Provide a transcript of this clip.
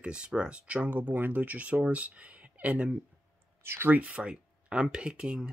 Express, Jungle Boy and Luchasaurus, and a street fight. I'm picking